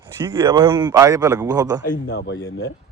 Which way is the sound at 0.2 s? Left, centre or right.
Centre.